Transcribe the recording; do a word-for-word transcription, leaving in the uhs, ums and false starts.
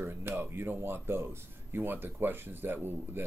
And no. You don't want those. You want the questions that will that.